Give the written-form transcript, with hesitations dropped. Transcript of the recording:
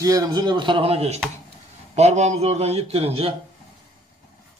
Ciğerimizin öbür tarafına geçtik. Parmağımızı oradan yittirince.